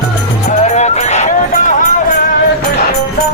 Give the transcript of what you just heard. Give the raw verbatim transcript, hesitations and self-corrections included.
Hare Krishna, Hare Krishna.